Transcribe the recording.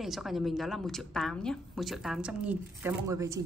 Để cho cả nhà mình đó là 1.800.000 nhé, 1.800.000. Để mọi người về chỉnh.